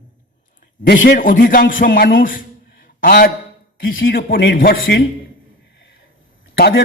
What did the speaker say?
দেশের অধিকাংশ মানুষ আজ কৃষির ওপর নির্ভরশীল। তাদের।